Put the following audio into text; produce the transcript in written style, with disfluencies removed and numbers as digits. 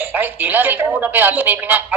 Ila remove the.